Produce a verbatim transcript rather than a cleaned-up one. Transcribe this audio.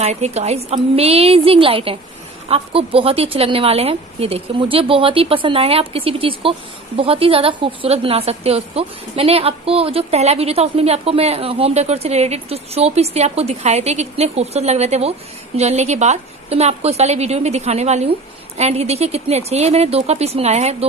आए थे guys, amazing light है, आपको बहुत ही अच्छे लगने वाले हैं। ये देखिए मुझे बहुत ही पसंद आए हैं। आप किसी भी चीज को बहुत ही ज्यादा खूबसूरत बना सकते हो उसको। मैंने आपको जो पहला वीडियो था उसमें भी आपको मैं होम डेकोर से रिलेटेड जो शो पीस थे आपको दिखाए थे कि कितने खूबसूरत लग रहे थे वो जलने के बाद, तो मैं आपको इस वाले वीडियो में दिखाने वाली हूँ। एंड ये देखिए कितने अच्छे हैं। ये मैंने दो का पीस मंगाया है, दो।